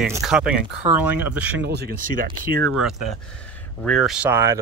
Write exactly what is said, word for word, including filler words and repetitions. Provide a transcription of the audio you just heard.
And cupping and curling of the shingles, you can see that here. We're at the rear side.